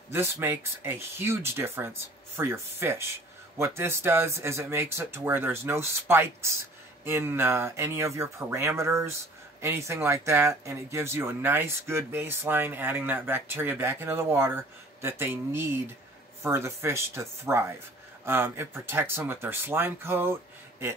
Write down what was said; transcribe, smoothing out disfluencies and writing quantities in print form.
This makes a huge difference for your fish. What this does is it makes it to where there's no spikes in any of your parameters, anything like that, and it gives you a nice good baseline, adding that bacteria back into the water that they need for the fish to thrive. It protects them with their slime coat. It